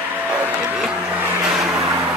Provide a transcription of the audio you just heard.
Or maybe.